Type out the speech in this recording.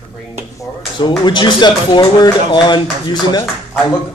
For bringing it forward. So would you step forward on using that? I look.